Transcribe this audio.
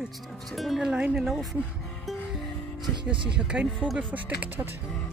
Jetzt darf sie ohne Leine laufen. Sich hier sicher kein Vogel versteckt hat.